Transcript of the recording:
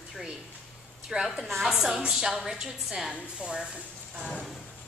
3. Throughout the 9 weeks, Michelle Richardson for